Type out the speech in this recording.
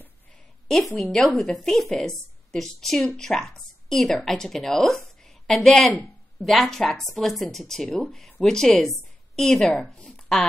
If we know who the thief is, there's two tracks. Either I took an oath, and then that track splits into two, which is either